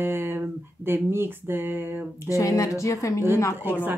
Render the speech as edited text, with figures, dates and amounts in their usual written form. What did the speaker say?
De mix, de Și o energie feminină acolo.